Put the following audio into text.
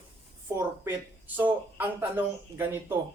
Forfeit. So, ang tanong ganito.